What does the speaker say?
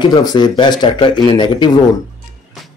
की तरफ से best actor in a negative role.